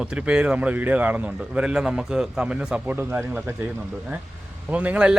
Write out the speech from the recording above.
ഒത്തിരി പേര് നമ്മുടെ വീഡിയോ കാണുന്നുണ്ട്. ഇവരെല്ലാം നമുക്ക് കമൻറ്റും സപ്പോർട്ടും കാര്യങ്ങളൊക്കെ ചെയ്യുന്നുണ്ട്. അപ്പം നിങ്ങളെല്ലാം.